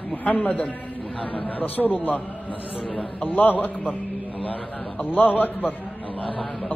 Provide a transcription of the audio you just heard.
Muhammadan Rasulullah. Allahu Akbar. Allahu Akbar. Allahu Akbar.